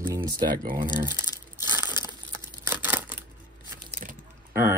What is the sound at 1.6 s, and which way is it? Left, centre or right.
Crumpling, centre.